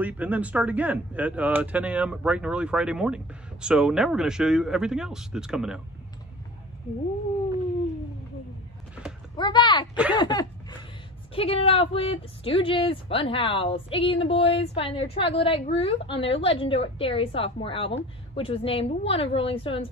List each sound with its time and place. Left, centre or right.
0.0 s speech: centre
9.4 s speech: centre
10.1 s a sound: centre
11.3 s a woman's voice: left